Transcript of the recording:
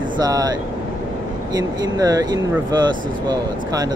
Is in reverse as well. It's kind of